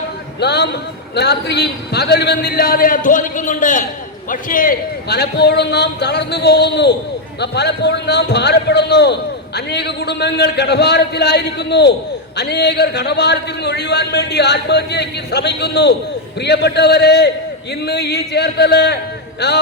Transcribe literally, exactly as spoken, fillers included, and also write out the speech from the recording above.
നാം രാത്രിയും പകലുമെന്നില്ലാതെ അധ്വാനിക്കുന്നുണ്ട്. പക്ഷേ പലപ്പോഴും നാം തളർന്നു പോകുന്നു, പലപ്പോഴും നാം ഭാരപ്പെടുന്നു. അനേക കുടുംബങ്ങൾ കടഭാരത്തിലായിരിക്കുന്നു. അനേകർ കടഭാരത്തിൽ നിന്ന് ഒഴിയുവാൻ വേണ്ടി ആത്മഹത്യയ്ക്ക് ശ്രമിക്കുന്നു. പ്രിയപ്പെട്ടവരെ, ഇന്ന് ഈ ചേർത്തല.